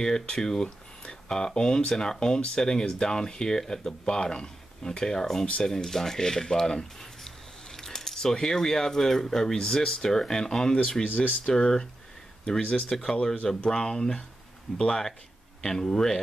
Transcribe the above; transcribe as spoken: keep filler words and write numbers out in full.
Here to uh, ohms, and our ohm setting is down here at the bottom. Okay, our ohm setting is down here at the bottom. So here we have a, a resistor, and on this resistor, the resistor colors are brown, black, and red.